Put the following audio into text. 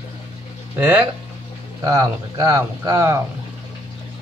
Pega. Calma, calma, calma.